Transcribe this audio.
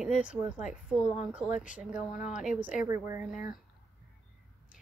This was like full-on collection going on. It was everywhere in there.